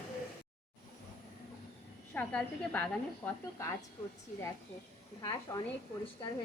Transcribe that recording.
সকাল থেকে বাগানের কত কাজ করছি দেখো, ঘাস অনেক পরিষ্কার হয়ে।